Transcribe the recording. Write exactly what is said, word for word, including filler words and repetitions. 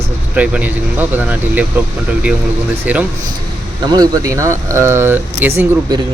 Subscribe பண்ணி வச்சுக்கணும்பா. அப்போ தான் நான் டெய்லி அப்லோட் பண்ணுற வீடியோ உங்களுக்கு வந்து சேரும். நம்மளுக்கு பார்த்தீங்கன்னா எஸ்என் குரூப் இருக்கு.